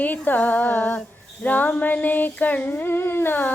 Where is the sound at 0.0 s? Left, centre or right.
Left.